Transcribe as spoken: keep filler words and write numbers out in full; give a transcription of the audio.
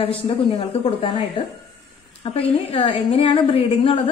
ഫിഷിന്റെ കുഞ്ഞുങ്ങൾക്ക് കൊടുക്കാനായിട്ട്. അപ്പൊ ഇനി എങ്ങനെയാണ് ബ്രീഡിംഗ് എന്നുള്ളത്.